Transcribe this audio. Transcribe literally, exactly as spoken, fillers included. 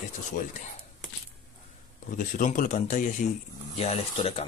Esto suelte. Porque si rompo la pantalla así ya la historia cambia.